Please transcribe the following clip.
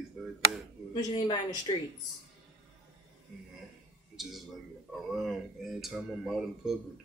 Like that. What do you mean by in the streets? You know, just like around. Anytime I'm out in public.